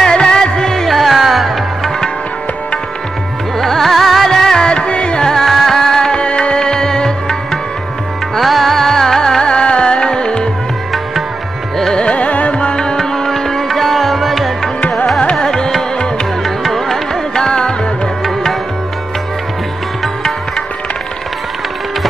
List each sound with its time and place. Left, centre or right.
0.0 s music: left
0.8 s music: centre
3.5 s music: centre
4.6 s music: left
5.2 s music: centre
6.1 s music: left
6.6 s music: left
8.4 s music: centre
9.4 s music: left
11.9 s carnatic music: left
12.7 s music: left; by 14.7 s centre
15.4 s music: left
16.4 s music: centre; by 17.7 s left